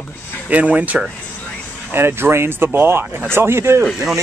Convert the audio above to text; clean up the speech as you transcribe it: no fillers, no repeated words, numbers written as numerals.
In winter, and it drains the block. That's all you do. You don't need